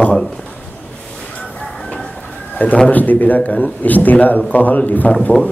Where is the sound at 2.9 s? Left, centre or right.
Left.